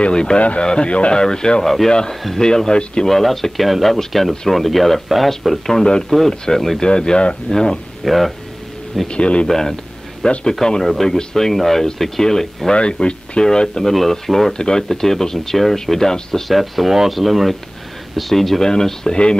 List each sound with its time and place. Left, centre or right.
0.0 s speech: left
1.2 s speech: centre
3.1 s speech: centre
5.7 s speech: centre
6.8 s speech: centre
8.0 s speech: centre
9.0 s speech: left
9.5 s speech: centre
10.2 s speech: left
10.8 s speech: centre
12.7 s speech: left
16.4 s speech: centre
18.6 s speech: centre